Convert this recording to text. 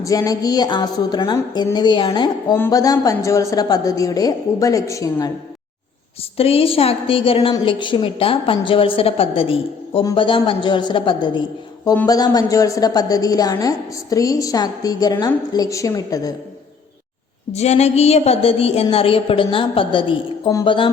ജനകീയ ആസൂത്രണം എന്നിവയാണ് ഒമ്പതാം പഞ്ചവത്സര പദ്ധതിയുടെ ഉപലക്ഷ്യങ്ങൾ. സ്ത്രീ ശാക്തീകരണം ലക്ഷ്യമിട്ട പഞ്ചവത്സര പദ്ധതി ഒമ്പതാം പഞ്ചവത്സര പദ്ധതി. ഒമ്പതാം പഞ്ചവത്സര പദ്ധതിയിലാണ് സ്ത്രീ ശാക്തീകരണം ലക്ഷ്യമിട്ടത്. ജനകീയ പദ്ധതി എന്നറിയപ്പെടുന്ന പദ്ധതി ഒമ്പതാം.